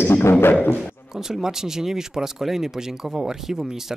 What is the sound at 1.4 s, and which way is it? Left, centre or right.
Speech, centre.